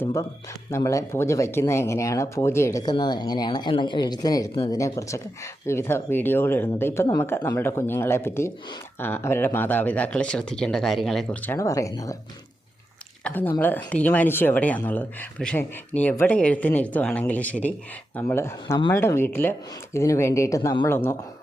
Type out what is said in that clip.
ഇരുത്തുമ്പം നമ്മൾ പൂജ വയ്ക്കുന്നത് എങ്ങനെയാണ്, പൂജ എടുക്കുന്നത് എങ്ങനെയാണ് എന്ന് എഴുത്തിനിരുത്തുന്നതിനെക്കുറിച്ചൊക്കെ വിവിധ വീഡിയോകൾ ഇടുന്നുണ്ട്. ഇപ്പം നമുക്ക് നമ്മളുടെ കുഞ്ഞുങ്ങളെപ്പറ്റി അവരുടെ മാതാപിതാക്കളെ ശ്രദ്ധിക്കേണ്ട കാര്യങ്ങളെക്കുറിച്ചാണ് പറയുന്നത്. അപ്പം നമ്മൾ തീരുമാനിച്ചു എവിടെയാണെന്നുള്ളത്. പക്ഷേ ഇനി എവിടെ എഴുത്തിനിരുത്തുവാണെങ്കിലും ശരി, നമ്മൾ നമ്മളുടെ വീട്ടിൽ ഇതിന് വേണ്ടിയിട്ട് നമ്മളൊന്ന്.